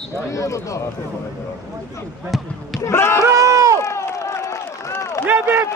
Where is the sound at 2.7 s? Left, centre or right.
Left.